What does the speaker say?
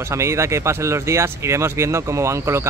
Pues a medida que pasen los días iremos viendo cómo van colocando.